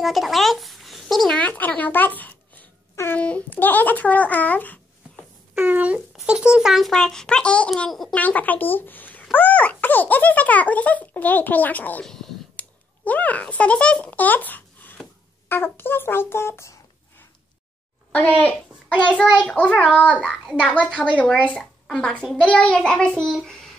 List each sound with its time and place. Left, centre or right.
0.0 s a child's voice: centre
1.3 s a woman's voice: left
5.5 s speech: right
6.2 s a child's voice: centre; by 12.0 s left
12.0 s speech: centre
12.5 s a child's voice: centre
18.1 s a child's voice: centre